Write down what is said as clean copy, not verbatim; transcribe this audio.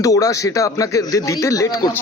কিন্তু ওরা সেটা আপনাকে দিতে লেট করছে।